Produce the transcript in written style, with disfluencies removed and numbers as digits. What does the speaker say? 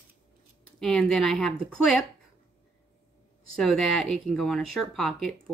And then I have the clip so that it can go on a shirt pocket.